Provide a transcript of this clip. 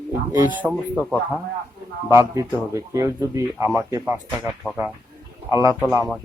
এই সমস্ত কথা বাদ দিতে হবে। কেউ যদি আমাকে 5 টাকা ঠকায়, আল্লাহ তাআলা আমাকে।